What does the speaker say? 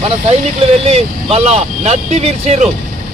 మన సైనికులు వెళ్ళి వాళ్ళ నడ్డి విరిచిర్రు.